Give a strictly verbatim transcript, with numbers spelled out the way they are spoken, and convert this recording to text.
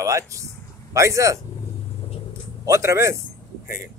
Gabachos, paisas, otra vez.